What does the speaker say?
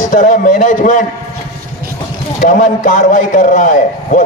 तरह मैनेजमेंट दमन कार्रवाई कर रहा है वो।